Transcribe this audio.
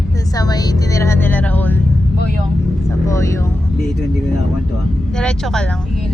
Dun sa may tinirahan nila Raul. Boyong. Sa Boyong. Hindi, ito hindi ko nakakwento ah. Diretso ka lang. Sige.